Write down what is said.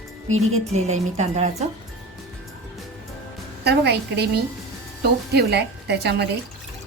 पीठ घेतलेलं आहे मी तांदळाचं. तर बघा, इकडे मी टोप ठेवला आहे, त्याच्यामध्ये.